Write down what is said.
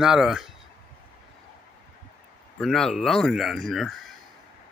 We're not alone down here.